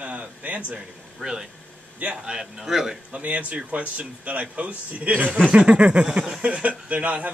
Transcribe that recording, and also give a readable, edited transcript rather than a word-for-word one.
bands there anymore. Really? Yeah. I have no. Really? Let me answer your question that I posed to you. They're not having.